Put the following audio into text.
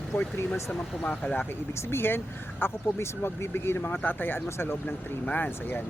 For 3 months naman po mga kalaki. Ibig sabihin, ako po mismo magbibigay ng mga tatayaan mo sa loob ng 3 months. Ayan.